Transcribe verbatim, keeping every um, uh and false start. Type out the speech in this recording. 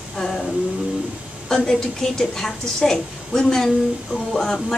Um, uneducated, have to say. Women who are